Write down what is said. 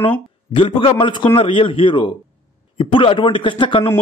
గెలుపుగా మలుచుకున్న real hero. ఇప్పుడు అటువంటి కృష్ణ కన్ను.